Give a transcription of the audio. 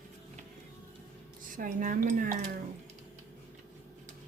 ใส่น้ำมะนาว